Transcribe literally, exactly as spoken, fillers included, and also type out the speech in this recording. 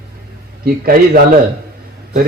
की काही झालं. तरी.